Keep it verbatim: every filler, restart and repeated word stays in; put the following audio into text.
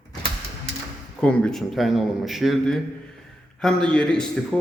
Kombi üçün təyin olunmuş yerdir. Həm də yeri istipol.